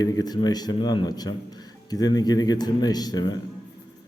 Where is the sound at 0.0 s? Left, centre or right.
Centre.